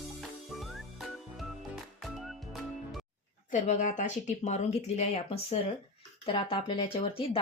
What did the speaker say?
तर बघा आता अशी टीप मारून घेतलेली आहे आपण सरळ. तर आता आपल्याला याच्यावरती.